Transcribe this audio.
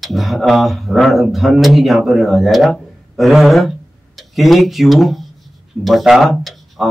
ऋण धन नहीं, यहाँ पर ऋण आ जाएगा, ऋण KQ बटा।